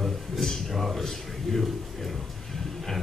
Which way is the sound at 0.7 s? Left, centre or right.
Centre.